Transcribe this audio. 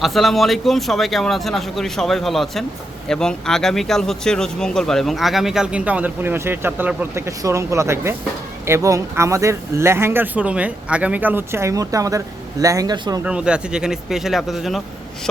আসসালামু আলাইকুম, সবাই কেমন আছেন? আশা করি সবাই ভালো আছেন। এবং আগামীকাল হচ্ছে রোজ মঙ্গলবার এবং আগামীকাল কিন্তু আমাদের পূর্ণিমা শাড়ির চারতলার প্রত্যেকটা শোরুম খোলা থাকবে। এবং আমাদের লেহেঙ্গার শোরুমে আগামীকাল হচ্ছে, এই মুহূর্তে আমাদের লেহেঙ্গার শোরুমটার মধ্যে আছে, যেখানে স্পেশালি আপনাদের জন্য।